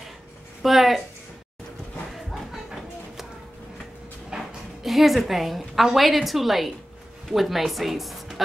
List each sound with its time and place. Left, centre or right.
0.6 s speech: centre
2.1 s a sound: centre
4.4 s a woman's voice: centre